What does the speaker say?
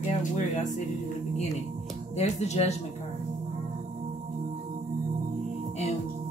Got worried. I said it in the beginning. There's the Judgment card. And